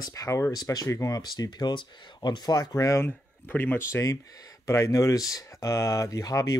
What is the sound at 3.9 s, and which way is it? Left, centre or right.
Speech, left.